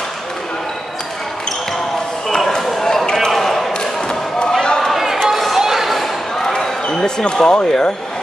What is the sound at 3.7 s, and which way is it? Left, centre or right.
Basketball bounce, left.